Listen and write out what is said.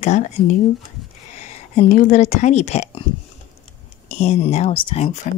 Got a new little tiny pet. And now it's time for